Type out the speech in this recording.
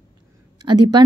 Adipa.